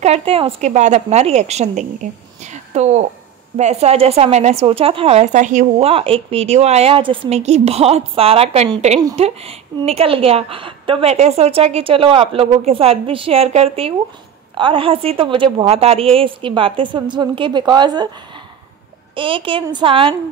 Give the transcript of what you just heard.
करते हैं, उसके बाद अपना रिएक्शन देंगे। तो वैसा जैसा मैंने सोचा था वैसा ही हुआ। एक वीडियो आया जिसमें कि बहुत सारा कंटेंट निकल गया, तो मैंने सोचा कि चलो आप लोगों के साथ भी शेयर करती हूँ। और हंसी तो मुझे बहुत आ रही है इसकी बातें सुन सुन के, because एक इंसान।